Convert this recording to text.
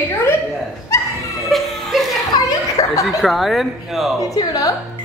Jordan? Yes. Are you crying? Is he crying? No. You teared up?